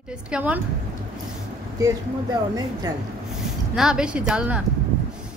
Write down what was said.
Test কেমন? Test মধ্যে অনেক ঝাল। না, বেশি ঝাল না।